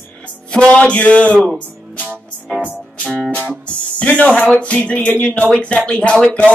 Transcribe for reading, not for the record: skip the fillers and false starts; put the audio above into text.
For you. You know how it's easy and you know exactly how it goes.